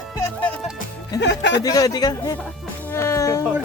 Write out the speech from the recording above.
어디가, 어디가?